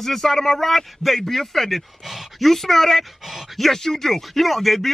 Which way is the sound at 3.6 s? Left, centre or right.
Centre.